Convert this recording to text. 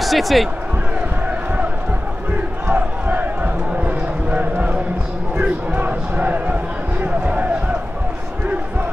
City.